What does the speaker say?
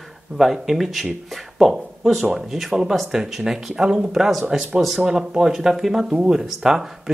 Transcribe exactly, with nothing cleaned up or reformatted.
vai emitir. Bom, ozônio, a gente falou bastante, né, que a longo prazo a exposição ela pode dar queimaduras, tá?